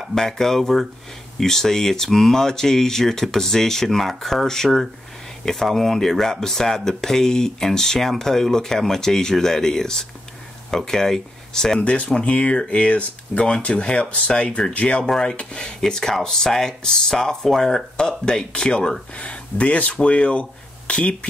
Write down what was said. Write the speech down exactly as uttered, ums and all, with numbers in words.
Back over, you see it's much easier to position my cursor. If I wanted it right beside the P and shampoo, look how much easier that is. Okay, so this one here is going to help save your jailbreak. It's called Software Update Killer. This will keep